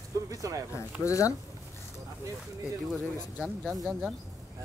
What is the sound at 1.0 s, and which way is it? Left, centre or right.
Speech, left.